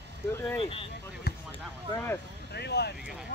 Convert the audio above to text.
2-3. Service. 3-1.